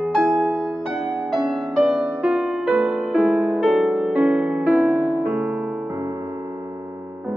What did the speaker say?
(no speech)